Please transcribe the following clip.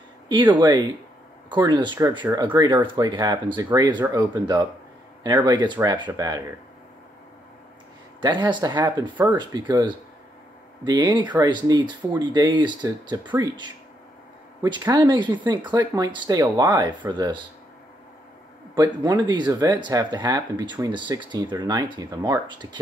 Either way, according to the scripture, a great earthquake happens, the graves are opened up, and everybody gets raptured up out of here. That has to happen first because the Antichrist needs 40 days to preach, which kind of makes me think Click might stay alive for this. But one of these events have to happen between the 16th or the 19th of March to